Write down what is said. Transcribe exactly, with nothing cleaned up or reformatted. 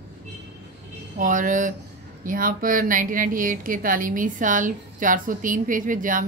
और यहाँ पर उन्नीस सौ अट्ठानवे के तालीमी साल चार सौ तीन पेज पे। जामिया।